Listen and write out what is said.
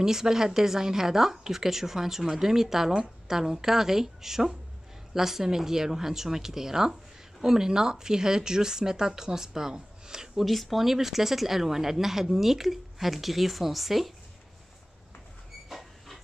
بالنسبة لهاد ال design هذا كيف كتشوفوا هانتوما demi-talon، talon carré، شو la semelle ديالو هانتوما كي دايرة، ومن هنا فيها جوج سميطات transparents و disponible في ثلاثة الألوان. عندنا هاد النيكل، هاد ال gris foncé.